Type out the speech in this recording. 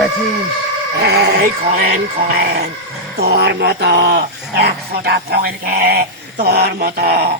এই খগেন খগেন, তোর মতো 100টা খগেনকে তোর মতো।